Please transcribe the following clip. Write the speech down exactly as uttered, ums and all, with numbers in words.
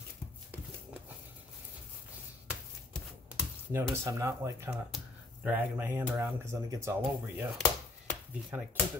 Notice I'm not like kinda dragging my hand around because then it gets all over you. If you kinda keep it